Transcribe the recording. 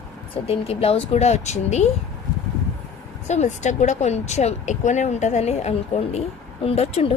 So దీనికి blouse కూడా వచ్చింది. సో మిస్టేక్ కూడా కొంచెం ఎక్కువనే ఉంటుందని అనుకోండి, ఉండొచ్చు.